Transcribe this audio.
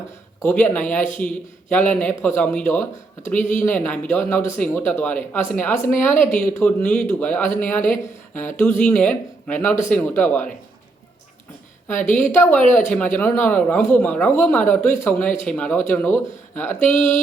ဂိုးပြတ်နိုင်ရရှိရလက်နဲ့ဖော်ဆောင်ပြီးတော့3-0နဲ့နိုင်ပြီးတော့နောက်တစ်ဆင့်ကိုတက်သွားတယ်အာဆင်နယ်ကလည်းဒီထိုနည်းတူပါတယ်အာဆင်နယ်ကလည်း2-0နဲ့နောက်တစ်ဆင့်ကိုတက်သွားတယ်အဲဒီတက်သွားတဲ့အချိန်မှာကျွန်တော်တို့နောက် round 4မှာ round 4မှာတော့တွေးဆုံတဲ့အချိန်မှာတော့ကျွန်တော်တို့အသင်း